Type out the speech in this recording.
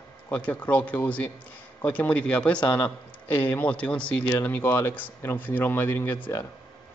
Qualche accrocchio così, qualche modifica paesana e molti consigli dell'amico Alex, che non finirò mai di ringraziare.